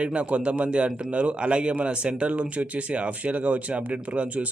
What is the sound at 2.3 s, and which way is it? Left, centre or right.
Speech, right.